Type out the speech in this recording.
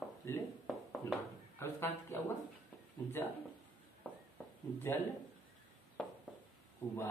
लेना। अब इसका अर्थ क्या हुआ? जल उबालना।